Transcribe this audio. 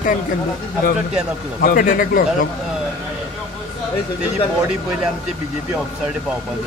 Time can be? After 10 o'clock. After 10 o'clock. कारण तेजी body पयली आमचे बीजेपी ऑफिसा कडेन पावपाक जाय.